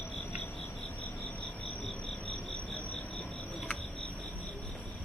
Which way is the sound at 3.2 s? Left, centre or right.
Left.